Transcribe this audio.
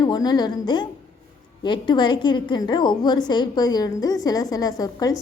1லிருந்து 8 வரைக்கும் இருக்கின்ற ஒவ்வொரு செயல்பகுதியிலிருந்து சில சில சொற்கள்.